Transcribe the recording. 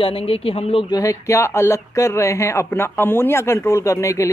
जानेंगे कि हम लोग जो है क्या अलग कर रहे हैं अपना अमोनिया कंट्रोल करने के लिए।